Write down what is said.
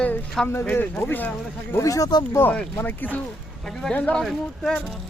সামনে যে ভবিষ্যতব্য মানে কিছু ডেঞ্জারাস মুহূর্তের।